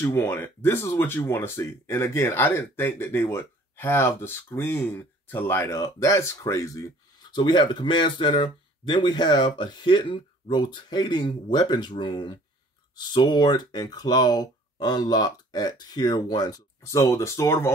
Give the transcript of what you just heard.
You want it. This is what you want to see. And again, I didn't think that they would have the screen to light up. That's crazy. So we have the command center. Then we have a hidden rotating weapons room, sword and claw unlocked at tier 1. So the sword of